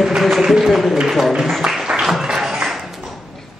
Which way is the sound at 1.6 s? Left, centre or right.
Centre.